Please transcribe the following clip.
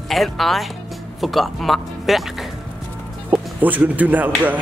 And I forgot my bag. What you gonna do now, bruh?